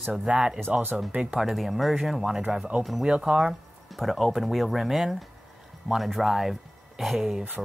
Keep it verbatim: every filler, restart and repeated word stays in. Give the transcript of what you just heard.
So that is also a big part of the immersion. Want to drive an open wheel car, put an open wheel rim in. Want to drive a